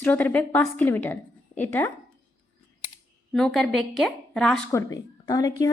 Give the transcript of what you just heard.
স্রোতের বেগ 5 কিলোমিটার, এটা নৌকার বেগকে হ্রাস করবে। তাহলে কি?